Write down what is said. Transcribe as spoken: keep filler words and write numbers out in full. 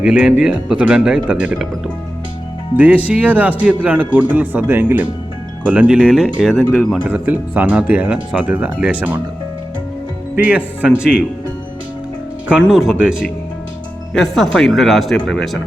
അഖിലേന്ത്യാ പ്രസിഡന്റായി തെരഞ്ഞെടുക്കപ്പെട്ടു. ദേശീയ രാഷ്ട്രീയത്തിലാണ് കൂടുതൽ ശ്രദ്ധയെങ്കിലും കൊല്ലം ജില്ലയിലെ ഏതെങ്കിലും ഒരു മണ്ഡലത്തിൽ സ്ഥാനാർത്ഥിയാകാൻ സാധ്യത ലേശമുണ്ട്. പി എസ് സഞ്ജീവ്, കണ്ണൂർ സ്വദേശി, എസ് എഫ് ഐയിലൂടെ രാഷ്ട്രീയ പ്രവേശനം.